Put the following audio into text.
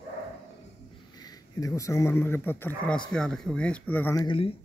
ये देखो संगमरमर के पत्थर तराश के यहाँ रखे हुए हैं इस पर लगाने के लिए।